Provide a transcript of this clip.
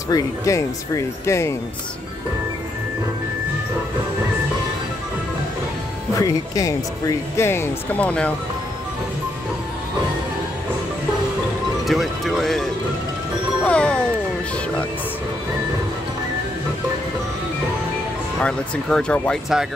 Free games, free games. Free games, free games. Come on now. Do it, do it. Oh, shucks. All right, let's encourage our white tiger.